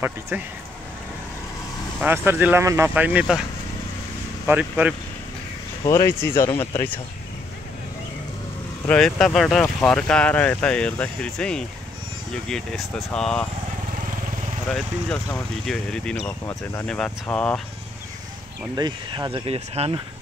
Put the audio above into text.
पट्टि चाहिँ पाँचथर जिल्लामा नपाइने त करिब करिब थोरै चिजहरू मात्रै छ। र यताबाट फर्काएर यता हेर्दाखेरि चाहिँ यो गेट यस्तो छ। र यतिन्जेलसम्म भिडियो हेरिदिनु भएकोमा चाहिँ धन्यवाद छ भन्दै आजको यो सानो।